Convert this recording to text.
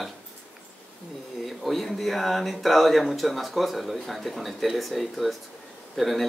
Hoy en día han entrado ya muchas más cosas, lógicamente con el TLC y todo esto, pero en el